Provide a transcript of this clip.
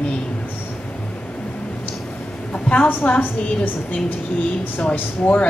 Means. A pal's last need is a thing to heed, so I swore.